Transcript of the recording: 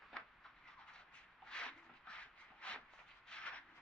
(no speech)